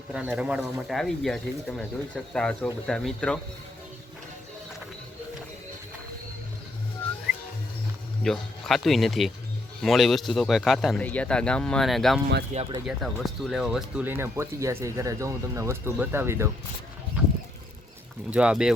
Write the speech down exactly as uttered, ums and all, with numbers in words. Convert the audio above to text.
છોકરાને રમાડવા માટે આવી ગયા છે, તમે જોઈ શકતા હશો બધા મિત્રો. જો ખાતુંય નથી, મોળી વસ્તુ તો કોઈ ખાતા નહીં. ગયા હતા ગામમાં અને ગામમાંથી આપણે ગયા હતા વસ્તુ લેવા, વસ્તુ લઈને પહોંચી ગયા છે ઘરે. જો હું તમને વસ્તુ બતાવી દઉં, જો આ બે.